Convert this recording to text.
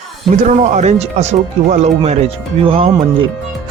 मित्रांनो, अरेंज असो किंवा लव्ह मॅरेज, विवाह म्हणजे.